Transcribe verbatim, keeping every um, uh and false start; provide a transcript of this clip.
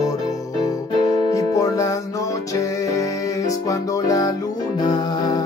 Y por las noches cuando la luna.